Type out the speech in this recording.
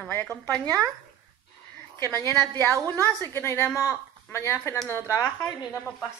¿Nos vaya a acompañar? Que mañana es día 1, así que nos iremos. Mañana Fernando no trabaja y nos iremos a pasear.